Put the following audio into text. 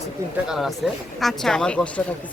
তিনটা কালার আছে। আচ্ছা। জামার গসটা থাকতেছে।